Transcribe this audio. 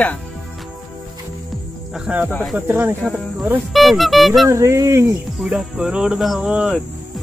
आखा आता तर कचरा निखा तर करस काय हिरा रे पुढा करोड धावत.